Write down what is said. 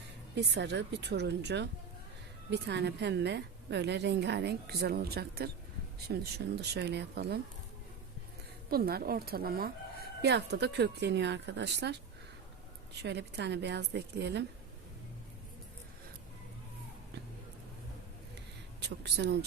Bir sarı, bir turuncu, bir tane pembe, böyle rengarenk güzel olacaktır. Şimdi şunu da şöyle yapalım. Bunlar ortalama bir haftada kökleniyor arkadaşlar. Şöyle bir tane beyaz da ekleyelim. Çok güzel olacak.